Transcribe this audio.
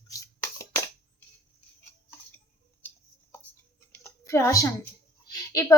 Fashion. ఈ.